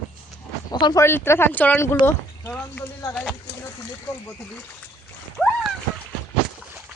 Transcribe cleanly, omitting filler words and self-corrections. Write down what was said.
এখন পরে লিত্রা থান চরণগুলো। চরণ দলি লাগাই দিচ্ছি, তুলি করবো তুলি।